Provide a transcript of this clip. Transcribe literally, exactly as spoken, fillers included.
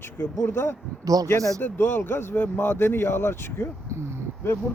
Çıkıyor. Burada Doğalgaz. genelde doğalgaz ve madeni yağlar çıkıyor. Hmm. Ve burada